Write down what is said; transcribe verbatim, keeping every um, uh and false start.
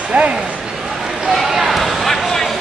Damn.